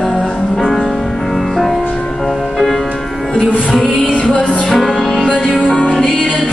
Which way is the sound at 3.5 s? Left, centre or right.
Left.